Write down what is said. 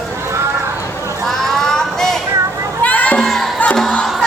3 4